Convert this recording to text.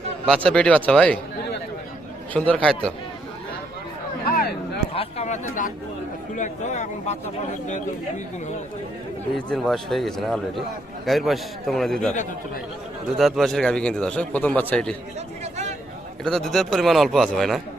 বাচ্চা বেটি বাচ্চা ভাই, সুন্দর খায় তো। 20 দিন বয়স হয়ে গেছে না অলরেডি? গাভীর বয়স তো মনে হয় দুই দাঁত, দুই দাঁত বয়সের গাভী কিন্তু দর্শক, প্রথম বাচ্চা এটি। এটা তো দুধের পরিমাণ অল্প আছে ভাই না?